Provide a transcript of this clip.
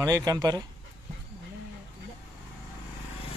மழை இருக்கான்னு பாரு.